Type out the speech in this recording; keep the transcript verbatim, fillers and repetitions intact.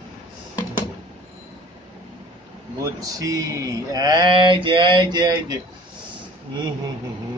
বুঝছি, এই যে এই যে এই যে, হুম হুম হুম।